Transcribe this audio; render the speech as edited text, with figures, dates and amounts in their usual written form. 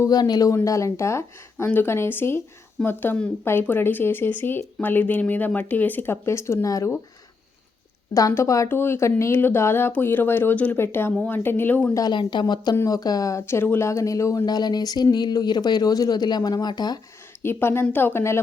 నిలువ ఉండాలంట. అందుకనేసి మొత్తం పైపు రెడీ చేసేసి మళ్ళీ దీని మీద మట్టి వేసి కప్పేస్తున్నారు. దాంతోపాటు ఇక్కడ నీళ్లు దాదాపు 20 రోజులు పెట్టాము. అంటే నిలువ ఉండాలంట, మొత్తం ఒక చెరువులాగా నిలువ ఉండాలనేసి నీళ్లు 20 రోజులు వదిలామన్నమాట. ఈ పనంతా ఒక నెల.